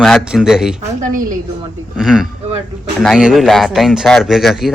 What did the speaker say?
હાથ ચીંધે હી. હાલતા નહીં લઈ દઉં મારો દીકરો. અને અહીંયા જોઈ લે, આ ત્રણ ચાર ભેગા કર્યા.